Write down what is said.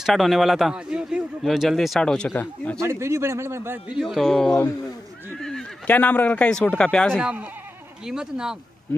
Start होने वाला था जो जल्दी स्टार्ट हो चुका है। अच्छा। तो क्या नाम रख रखा है इस ऊँट का? प्यार से कीमत नाम।